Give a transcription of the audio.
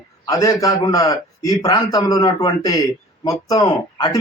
అదే కాకుండా ఈ ప్రాంతంలో ఉన్నటువంటి మొత్తం అటవీ.